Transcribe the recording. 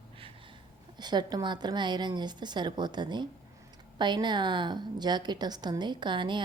Shirt మాత్రమే iron చేస్తే సరిపోతుంది. పైన జాకెట్ వస్తుంది కానీ.